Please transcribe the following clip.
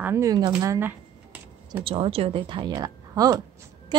亂咁樣呢，就阻住我哋睇嘢啦。好。